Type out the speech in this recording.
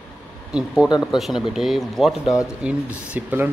important پرشن ہے بیٹے، What does indiscipline